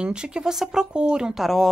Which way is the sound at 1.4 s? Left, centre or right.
Centre.